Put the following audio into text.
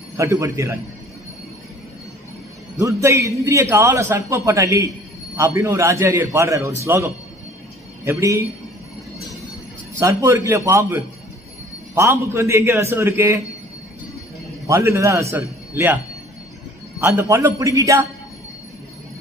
கட்டுப்படுத்திடுறாங்க. துர்தை இந்திரிய கால சர்ப்ப பட்டலி அப்படின்னு ஒரு ஆச்சாரியர் பாடுறார் ஒரு ஸ்லோகம். எப்படி சர்ப்பம் இருக்கு இல்லையா, பாம்பு, பாம்புக்கு வந்து எங்க விஷம் இருக்கு? பல்லுலதான் விஷம் இருக்கு இல்லையா? அந்த பல்ல பிடுங்கிட்டா